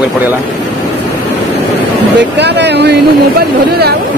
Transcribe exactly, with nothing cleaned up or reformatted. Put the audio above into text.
ପଡ଼ିଗଲା। ବେକାର ଇନୁ ମୋବାଇଲ ଧରି।